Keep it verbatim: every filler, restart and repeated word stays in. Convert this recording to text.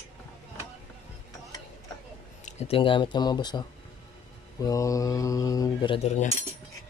Ito yung gamit niya mga boss, oh. Yung birador niya.